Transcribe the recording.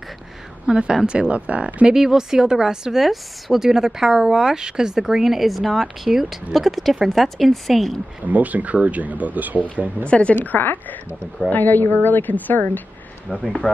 On the fence, I love that. Maybe we'll seal the rest of this. We'll do another power wash because the green is not cute. Yeah. Look at the difference. That's insane. The most encouraging about this whole thing here. Said it didn't crack. Nothing cracked. I know you were really concerned. Nothing cracked.